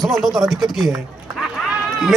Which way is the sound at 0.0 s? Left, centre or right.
Centre.